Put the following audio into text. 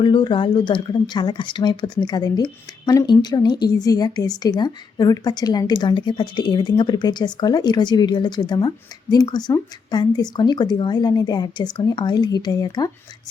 రాళ్ళు దొరకడం చాలా కష్టమైపోతుంది కదండి. మనం ఇంట్లోనే ఈజీగా టేస్టీగా రోటి పచ్చడి లాంటి దొండకాయ పచ్చడి ఏ విధంగా ప్రిపేర్ చేసుకోవాలో ఈరోజు వీడియోలో చూద్దామా. దీనికోసం ప్యాన్ తీసుకొని కొద్దిగా ఆయిల్ అనేది యాడ్ చేసుకొని ఆయిల్ హీట్ అయ్యాక.